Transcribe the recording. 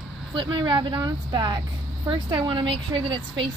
Flip my rabbit on its back. First I want to make sure that it's facing